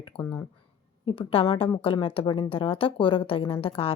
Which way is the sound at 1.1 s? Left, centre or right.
Centre.